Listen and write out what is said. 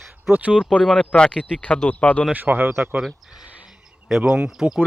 প্রচুর পরিমাণে প্রাকৃতিক খাদ্য উৎপাদনে সহায়তা করে এবং পুকুরে।